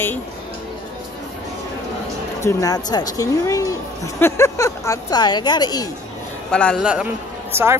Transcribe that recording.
Do not touch. Can you read? I'm tired. I gotta eat. But I'm sorry.